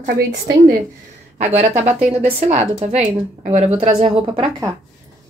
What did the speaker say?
Acabei de estender. Agora tá batendo desse lado, tá vendo? Agora eu vou trazer a roupa pra cá.